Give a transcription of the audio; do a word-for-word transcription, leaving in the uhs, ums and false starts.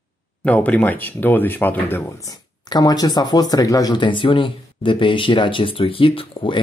Ne oprim aici, douăzeci și patru de volți. Cam acesta a fost reglajul tensiunii de pe ieșirea acestui kit cu.